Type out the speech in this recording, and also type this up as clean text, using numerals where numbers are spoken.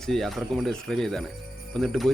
യാത്രക്കും വേണ്ടി സബ്സ്ക്രൈബ് ചെയ്തതാണ്. അപ്പം എന്നിട്ട് പോയി.